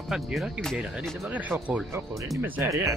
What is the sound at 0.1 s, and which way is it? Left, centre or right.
Speech, centre.